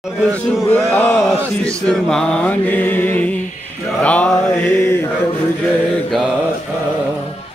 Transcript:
शुभ आशीष मांगे, गाए तब जय गाथा।